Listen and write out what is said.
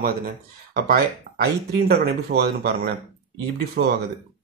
ஆகுதுன்னு. அப்போ ஐ த்ரீன்ற கரண்ட் எப்படி ஃப்ளோ ஆகுதுன்னு பாருங்களேன், இப்படி ஃப்ளோ ஆகுது.